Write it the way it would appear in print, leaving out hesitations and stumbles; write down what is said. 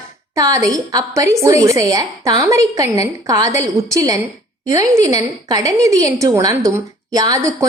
தாதை அப்பரிசு உரை செய்ய தாமரைக்கண்ணன் காதல் உற்றிலன் இகழ்ந்தினன் கடனிது என்று உணர்ந்தும் யாது.